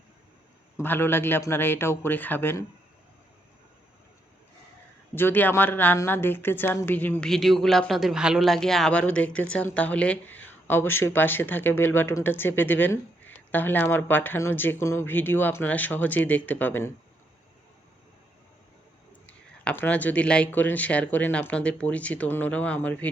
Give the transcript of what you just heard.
ভালো লাগলে আপনারা এটাও করে খাবেন। যদি আমার রান্না দেখতে চান, ভিডিওগুলো আপনাদের ভালো লাগে, আবারও দেখতে চান, তাহলে অবশ্যই পাশে থাকা বেল বাটনটা চেপে দেবেন। তাহলে আমার পাঠানো যে কোনো ভিডিও আপনারা সহজেই দেখতে পাবেন। আপনারা যদি লাইক করেন, শেয়ার করেন, আপনাদের পরিচিত অন্যরাও আমার ভিডিও।